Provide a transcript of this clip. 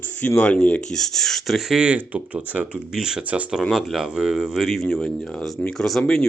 Фінальні якісь штрихи, тобто це тут більше ця сторона для вирівнювання мікрозаминів.